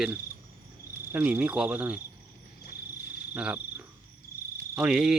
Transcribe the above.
เป็น ทั้งนี้มีกอบ่ทั้งนี้ นะครับ เอานี่